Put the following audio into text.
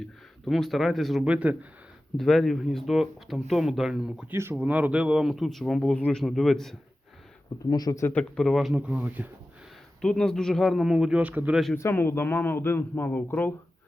Тому старайтесь зробити двері в гніздо в тамтому дальньому куті, щоб вона родила вам тут, щоб вам було зручно дивитися. Тому що це так переважно кролики. Тут у нас дуже гарна молодіжка. До речі, ця молода мама, один мала укрол.